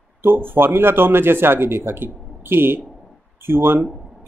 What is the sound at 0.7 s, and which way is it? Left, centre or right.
Speech, right.